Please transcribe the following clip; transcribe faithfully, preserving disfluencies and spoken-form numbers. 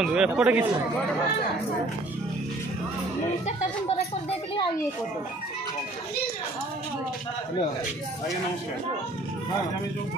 ଏପଟେ କିଛି। କେତେ ସୁନ୍ଦର କରିଦେଇଥିଲି, ଆଉ ଇଏ କରିଦେଲା। ଆଜ୍ଞା ନମସ୍କାର। ଆମେ ଯେଉଁ।